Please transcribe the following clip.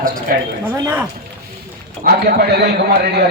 ఆకేపాటి అనిల్ కుమార్ రెడ్డి గారు.